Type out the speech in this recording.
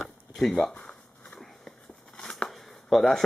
Kriegen wir. So, da